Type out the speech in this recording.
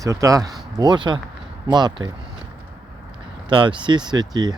Свята Божа Мати та всі святі.